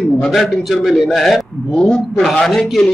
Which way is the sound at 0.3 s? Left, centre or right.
Centre.